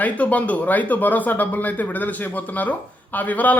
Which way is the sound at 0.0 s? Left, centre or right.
Centre.